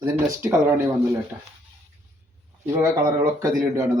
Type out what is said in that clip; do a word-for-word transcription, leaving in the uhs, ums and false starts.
അതിന് നെക്സ്റ്റ് കളറാണ് ഈ വന്നത് കേട്ടോ. ഈ വക കളറുകളൊക്കെ ഇതിലുണ്ടാണ്.